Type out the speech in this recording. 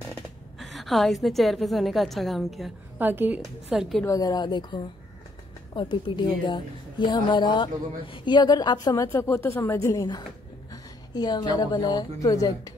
हाँ, इसने चेयर पे सोने का अच्छा काम किया। बाकी सर्किट वगैरह देखो और पीपीटी हो गया। ये हमारा, ये अगर आप समझ सको तो समझ लेना, ये हमारा बना है प्रोजेक्ट।